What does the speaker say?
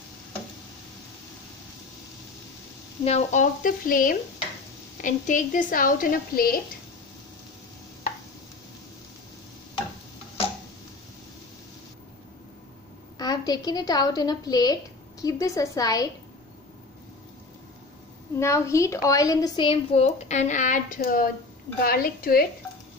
Now off the flame and take this out in a plate. I have taken it out in a plate. Keep this aside. Now heat oil in the same wok and add garlic to it.